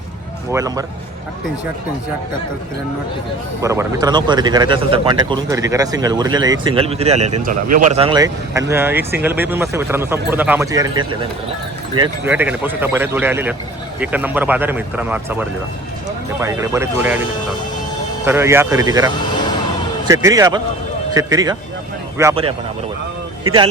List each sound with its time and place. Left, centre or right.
0.5 s speech: centre
3.6 s speech: centre
18.3 s speech: centre
20.1 s speech: centre